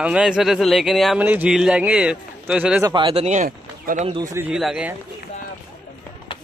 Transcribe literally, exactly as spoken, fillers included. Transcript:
मैं इस वजह से लेके नहीं आया, मैंने झील जाएंगे तो इस वजह से फ़ायदा नहीं है, पर हम दूसरी झील आ गए हैं।